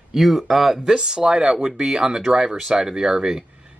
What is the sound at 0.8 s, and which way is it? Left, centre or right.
Speech, centre.